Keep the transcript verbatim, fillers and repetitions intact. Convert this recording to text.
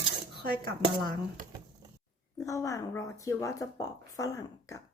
ค่อยกลับมาล้าง ระหว่างรอคิดว่าจะปอกฝรั่งกับ